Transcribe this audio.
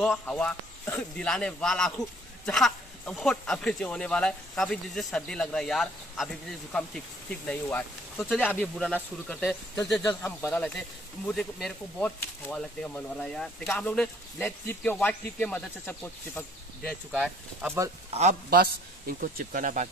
हवा दिलाने वाला हूँ, जहाँ बहुत अभी से होने वाला है। काफी दिन से सर्दी लग रहा है यार, अभी भी जुकाम ठीक नहीं हुआ है। तो चलिए अभी बनाना शुरू करते हैं। चल चल चल हम बना लेते हैं। मेरे को बहुत हवा लगने का मन हो रहा है यार। देखा हम लोग ने ब्लैक टिप के व्हाइट टिप के मदद से सबको चिपक दे चुका है। अब बस इनको चिपकाना बाकी।